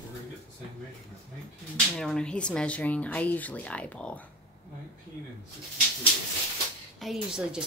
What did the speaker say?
We're going to get the same measurement. 19. I don't know. He's measuring. I usually eyeball. 19 and 62. I usually just